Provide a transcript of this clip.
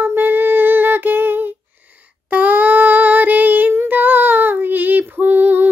ಮೆಲ್ಲಗೆ, ತಾರೆಯಿಂದ ಈ ಭೂಮಿ.